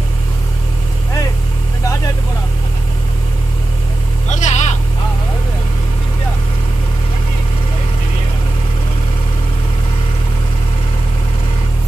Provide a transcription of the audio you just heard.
ஏய், ரெண்டு ஆட்டோ ஆட்டு போடா. வருதா?